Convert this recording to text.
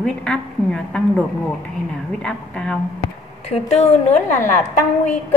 Huyết áp tăng đột ngột hay là huyết áp cao. Thứ tư nữa là tăng nguy cơ.